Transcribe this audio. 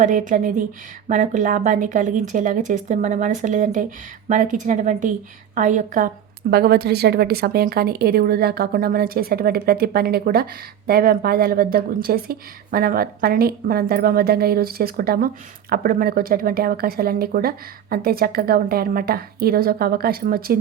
రేట్లు అనేది మనకు లాభాన్ని కలిగించేలాగా చేస్తే మన మనసు లేదంటే మనకి ఇచ్చినటువంటి ఆ యొక్క భగవంతుడు ఇచ్చినటువంటి సమయం కానీ ఏది వృధా కాకుండా మనం చేసేటువంటి ప్రతి పనిని కూడా దైవం పాదాల వద్ద ఉంచేసి మన పనిని మనం ధర్మబద్ధంగా ఈరోజు చేసుకుంటాము. అప్పుడు మనకు వచ్చేటువంటి అవకాశాలన్నీ కూడా అంతే చక్కగా ఉంటాయన్నమాట. ఈరోజు ఒక అవకాశం వచ్చింది.